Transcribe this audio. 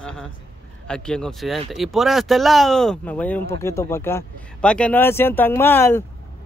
Ajá. Aquí en Occidente. Y por este lado, me voy a ir un poquito para acá, para que no se sientan mal.